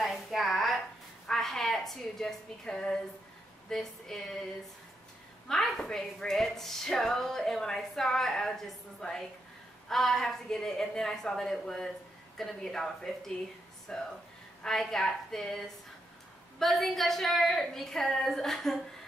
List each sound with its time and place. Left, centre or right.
0.0 s a sound: centre
1.2 s a woman's voice: centre
5.5 s a woman's voice: centre